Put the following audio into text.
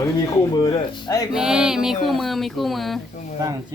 มีคู่มือด้วย นี่มีคู่มือมีคู่มือ ตั้ง